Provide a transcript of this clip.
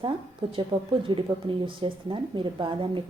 పుచ్చపప్పు, జీడిపప్పుని use చేస్తున్నాను. మీరు బాదాంని.